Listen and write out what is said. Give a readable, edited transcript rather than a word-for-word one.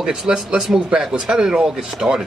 Let's move backwards. How did it all get started?